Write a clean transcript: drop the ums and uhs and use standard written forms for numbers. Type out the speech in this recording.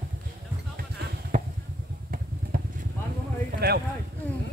Đều.